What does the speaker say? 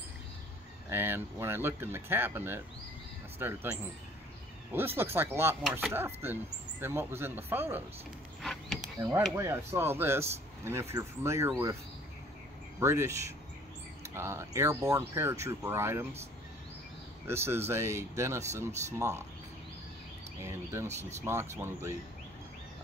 And when I looked in the cabinet, I started thinking, well, this looks like a lot more stuff than what was in the photos. And right away I saw this, and if you're familiar with British airborne paratrooper items, this is a Dennison smock. And Dennison smock's one of the